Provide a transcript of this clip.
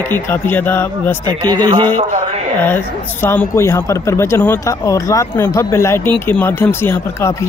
की काफ़ी ज़्यादा व्यवस्था की गई है। शाम को यहाँ पर प्रवचन होता और रात में भव्य लाइटिंग के माध्यम से यहाँ पर काफ़ी।